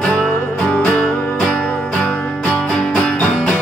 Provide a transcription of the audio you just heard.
(no speech)